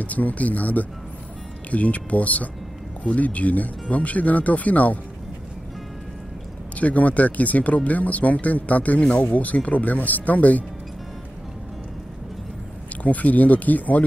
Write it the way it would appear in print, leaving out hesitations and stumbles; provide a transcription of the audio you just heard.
Se não tem nada que a gente possa colidir, né? Vamos chegando até o final. Chegamos até aqui sem problemas, vamos tentar terminar o voo sem problemas também. Conferindo aqui, olha.